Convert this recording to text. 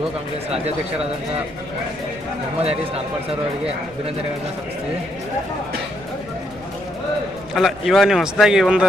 ಯುವ ಕಾಂಗ್ರೆಸ್ ರಾಜ್ಯಾಧ್ಯಕ್ಷರಾದಂಥ ಮೊಹಮ್ಮದ್ ಹರೀಶ್ ನಾಲ್ಪಾಡ್ ಸರ್ ಅವರಿಗೆ ಅಭಿನಂದನೆಗಳನ್ನು ಸಲ್ಲಿಸ್ತೀವಿ. ಅಲ್ಲ, ಇವಾಗ ನೀವು ಹೊಸದಾಗಿ ಒಂದು.